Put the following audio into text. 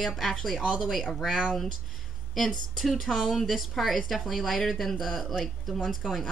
Up actually all the way around. And it's two-tone. This part is definitely lighter than the ones going